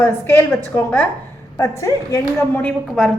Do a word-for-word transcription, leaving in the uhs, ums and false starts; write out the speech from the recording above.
Scale வச்சுக்கோங்க. வச்சு எங்கே முடிவுக்கு வருதோ.